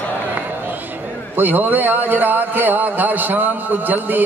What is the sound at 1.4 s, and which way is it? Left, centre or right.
A man's voice, right.